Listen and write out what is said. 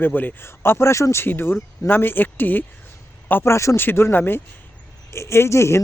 বলে। অপারেশন সিঁদুর নামে একটি অপারেশন সিঁদুর নামে এই যে।